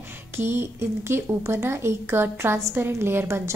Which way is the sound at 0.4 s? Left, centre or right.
Right.